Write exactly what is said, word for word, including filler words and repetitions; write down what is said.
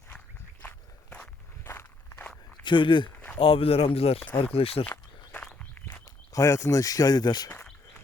Köylü abiler, amcalar, arkadaşlar hayatından şikayet eder.